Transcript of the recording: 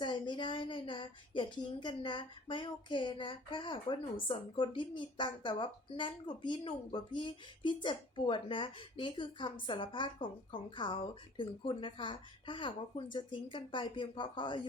ใจไม่ได้เลยนะ อย่าทิ้งกันนะ ไม่โอเคนะ ถ้าหากว่าหนูสนคนที่มีตังค์แต่ว่าแน่นกว่าพี่หนุ่มกว่าพี่ พี่เจ็บปวดนะ นี่คือคำสารภาพของเขาถึงคุณนะคะ ถ้าหากว่าคุณจะทิ้งกันไปเพียงเพราะเขาอายุ